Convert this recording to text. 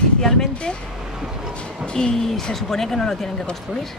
Oficialmente, y se supone que no lo tienen que construir.